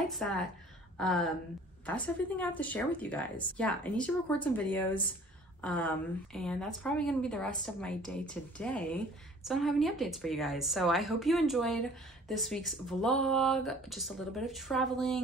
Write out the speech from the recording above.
Besides that, that's everything I have to share with you guys. Yeah, I need to record some videos, and that's probably gonna be the rest of my day today. So I don't have any updates for you guys. So I hope you enjoyed this week's vlog, just a little bit of traveling.